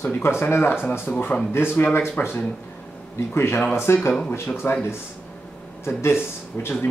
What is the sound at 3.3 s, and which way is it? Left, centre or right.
Speech, left.